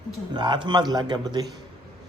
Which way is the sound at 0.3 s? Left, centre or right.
Centre.